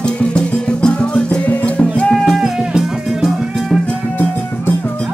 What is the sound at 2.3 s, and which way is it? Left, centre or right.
Music, centre.